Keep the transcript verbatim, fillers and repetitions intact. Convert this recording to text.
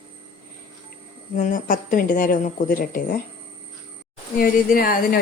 ഇതൊന്ന് പത്ത് മിനിറ്റ് നേരം ഒന്ന് കുതിരട്ടെ ഇത്. ഇനി ഒരു ഇതിന് അതിന്.